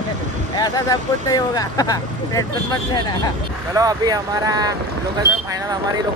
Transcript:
ऐसा सब कुछ नहीं होगा, टेंशन मत लेना। चलो, अभी हमारा लोकेशन फाइनल, हमारी।